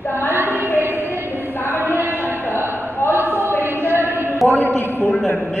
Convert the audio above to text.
The multifaceted Ms. Lavanya Shankar also ventured into quality food and.